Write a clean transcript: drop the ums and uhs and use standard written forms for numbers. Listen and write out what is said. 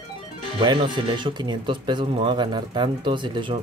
Bueno, si le echo 500 pesos me voy a ganar tanto, si le echo...